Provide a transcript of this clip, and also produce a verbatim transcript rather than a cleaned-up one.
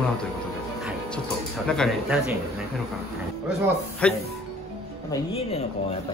らうということで、はい、ちょっと中に楽しみですね。入ろうかな。お願いします。はい。やっぱ家でのこうやっぱ。